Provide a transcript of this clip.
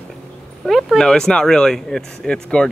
Ripley. No, it's not really. It's gorgeous.